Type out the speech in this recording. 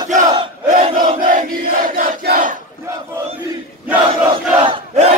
Ενωμένη αγκαλιά, μια φωνή, μια γροθιά.